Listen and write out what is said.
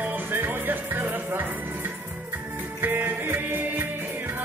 Se oye este refrán. Que viva.